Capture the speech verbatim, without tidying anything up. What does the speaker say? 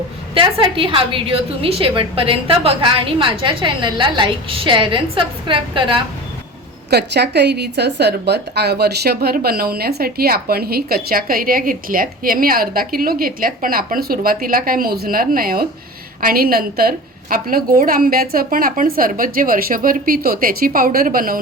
त्यासाठी हा व्हिडिओ तुम्ही शेवटपर्यंत बघा आणि माझ्या चॅनलला like, share and subscribe करा. कच्च्या कैरीचं सरबत वर्षभर बनवण्यासाठी आपण ही कच्च्या कैऱ्या घेतल्यात. हे मी अर्धा किलो घेतल्यात, पण आपण सुरुवातीला काय मोजणार नाही आहोत. आणि नंतर आपलं गोड आंब्याचं पण आपण सरबत जे वर्षभर पितो त्याची पावडर बनवणार.